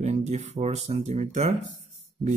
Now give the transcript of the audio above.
24 centimeter.